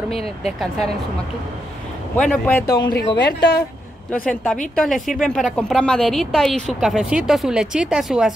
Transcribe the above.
Dormir, descansar en su maquita. Bueno, pues don Rigoberto, los centavitos le sirven para comprar maderita y su cafecito, su lechita, su